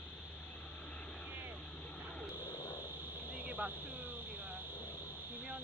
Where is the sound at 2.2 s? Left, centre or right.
Left.